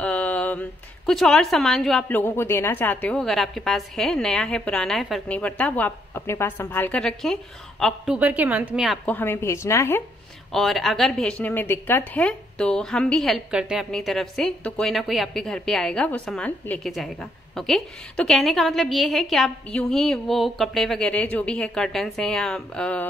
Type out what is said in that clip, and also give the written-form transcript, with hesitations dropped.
कुछ और सामान जो आप लोगों को देना चाहते हो, अगर आपके पास है, नया है पुराना है फ़र्क नहीं पड़ता, वो आप अपने पास संभाल कर रखें। अक्टूबर के मंथ में आपको हमें भेजना है और अगर भेजने में दिक्कत है तो हम भी हेल्प करते हैं अपनी तरफ से, तो कोई ना कोई आपके घर पे आएगा, वो सामान लेके जाएगा। ओके, तो कहने का मतलब ये है कि आप यूं ही वो कपड़े वगैरह जो भी है, कर्टन्स हैं या